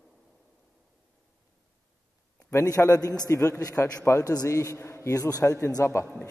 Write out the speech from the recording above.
Wenn ich allerdings die Wirklichkeit spalte, sehe ich, Jesus hält den Sabbat nicht.